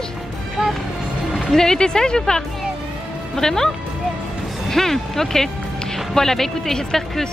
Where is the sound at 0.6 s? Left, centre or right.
Right.